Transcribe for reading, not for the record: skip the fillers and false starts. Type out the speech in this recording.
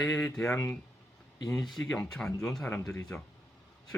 대한 인식이 엄청 안 좋은 사람들이죠.